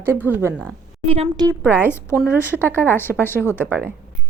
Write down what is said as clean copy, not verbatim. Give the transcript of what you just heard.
ভুলবেন না। সিরামটির প্রাইস 1500 টাকার আশেপাশে হতে পারে।